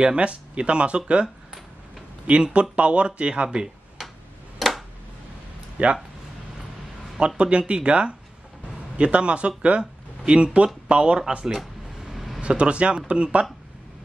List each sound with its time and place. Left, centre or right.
0.0 s speech: right
2.4 s speech: right
4.0 s tick-tock: centre
4.6 s a sound: centre
5.8 s speech: right
7.2 s speech: right
12.1 s a sound: centre
12.4 s speech: right